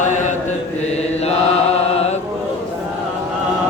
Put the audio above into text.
पे लाखों।